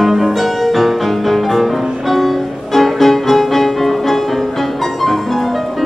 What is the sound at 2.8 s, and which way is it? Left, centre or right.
Music, centre.